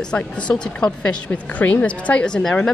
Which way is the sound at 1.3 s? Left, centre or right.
Left.